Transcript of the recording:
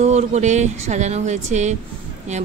সুন্দর করে সাজানো হয়েছে।